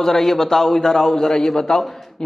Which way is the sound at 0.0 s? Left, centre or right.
Centre.